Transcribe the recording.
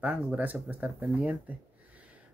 Gracias por estar pendiente.